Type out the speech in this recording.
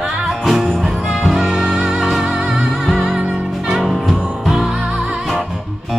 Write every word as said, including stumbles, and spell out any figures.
I drew the line and your heart.